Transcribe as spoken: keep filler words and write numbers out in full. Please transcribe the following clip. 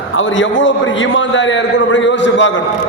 அவர் எவ்வளோ பெரிய ஈமான்தாரியா இருக்கணும் அப்படின்னு யோசிச்சு பார்க்கணும்.